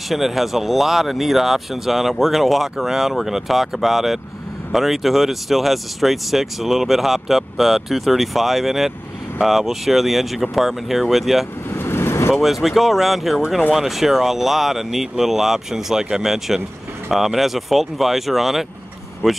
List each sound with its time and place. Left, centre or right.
0.1 s speech: centre
11.7 s vehicle: left
12.3 s speech: centre